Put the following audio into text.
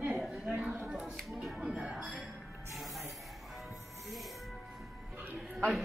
あ。